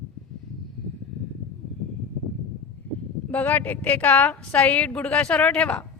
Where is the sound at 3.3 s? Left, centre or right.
Left.